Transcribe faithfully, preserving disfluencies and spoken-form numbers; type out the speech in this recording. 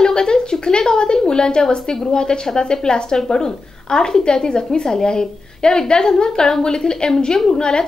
तालुक्यातील चिखले गावातील मुलांच्या वसतिगृहाच्या छताचे प्लास्टर पडून आठ विद्यार्थी जखमी झाले आहेत. या विद्यार्थ्यांवर कळंबोलीतील एमजीएम रुग्णालयात.